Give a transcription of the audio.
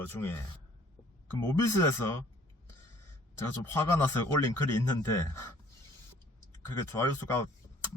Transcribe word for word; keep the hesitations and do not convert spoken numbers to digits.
중에 그 모비스에서 제가 좀 화가 나서 올린 글이 있는데 그게 좋아요 수가.